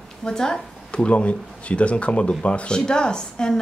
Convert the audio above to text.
What's that? Too long. She doesn't come out to bath, right? She does, and.